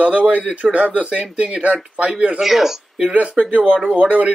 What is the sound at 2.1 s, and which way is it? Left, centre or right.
Speech, right.